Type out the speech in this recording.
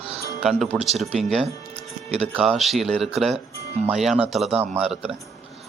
கண்டுபிடிச்சிருப்பீங்க. இது காசியில் இருக்கிற மயானத்தில் தான் அம்மா இருக்கிறேன்.